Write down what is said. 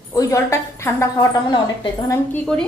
ওই জলটা ঠান্ডা খাওয়াটা মানে অনেকটাই। তখন আমি কি করি,